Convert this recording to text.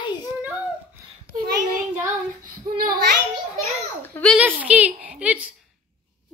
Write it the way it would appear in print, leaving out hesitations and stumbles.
Oh no! Why am I laying down? Oh no! Why me too? Williski, it's.